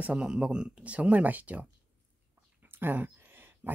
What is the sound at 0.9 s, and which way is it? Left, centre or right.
Speech, right.